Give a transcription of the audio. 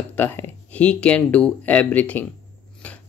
सकता है। He can do everything.